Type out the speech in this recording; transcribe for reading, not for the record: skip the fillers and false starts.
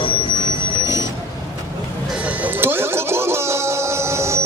Toye komona.